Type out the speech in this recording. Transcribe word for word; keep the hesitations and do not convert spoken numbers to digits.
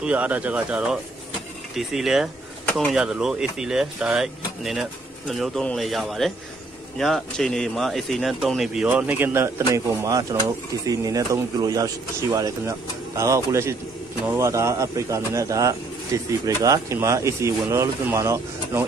သူ့ရဲ့အားသာချက်ကကြတော့ D C လည်းသုံးလို့ရသလို A C လည်း direct အနေနဲ့နှစ်မျိုးသုံးလို့လည်းရပါတယ်။ညအချိန်တွေမှာ A C နဲ့သုံးနေပြီးတော့နေ့ခင်းတနေ့ကုန်မှာကျွန်တော်တို့ D C အနေနဲ့သုံးပြလို့ရရှိပါတယ်ခင်ဗျ။ဒါကအခုလက်ရှိကျွန်တော်တို့ကဒါ up breaker အနေနဲ့ဒါ D C breaker ဒီမှာ A C ဝင်လို့လို့ဒီမှာတော့ကျွန်တော်